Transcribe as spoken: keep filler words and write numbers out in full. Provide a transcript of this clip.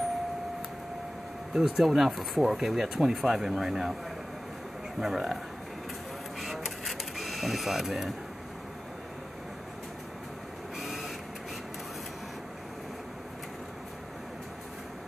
It was double down for four. Okay, we got twenty-five in right now. Just remember that. twenty-five in.